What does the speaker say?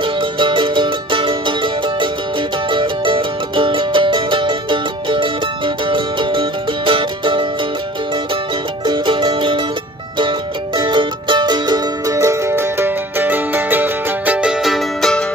(no speech)